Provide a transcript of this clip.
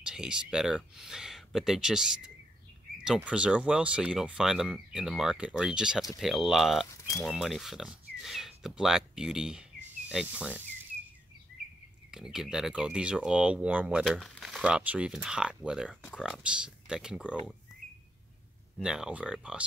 Taste better, but they just don't preserve well, so you don't find them in the market, or you just have to pay a lot more money for them. The Black Beauty eggplant. Gonna give that a go. These are all warm weather crops or even hot weather crops that can grow now, very possible.